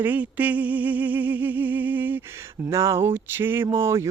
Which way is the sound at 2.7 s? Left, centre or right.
Right.